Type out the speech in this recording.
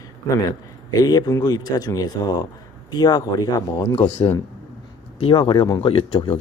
그러면 A의 분극 입자 중에서 B와 거리가 먼 것은, B와 거리가 먼 것 이쪽 여기.